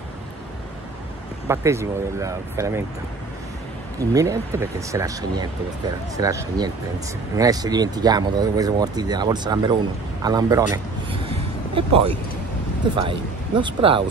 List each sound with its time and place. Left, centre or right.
1.5 s speech: centre
4.0 s speech: centre
11.1 s a sound: centre
12.9 s speech: centre